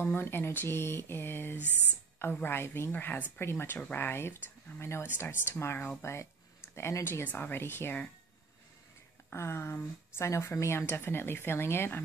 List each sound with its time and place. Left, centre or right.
0.0 s speech: left
7.3 s speech: left
9.3 s speech: left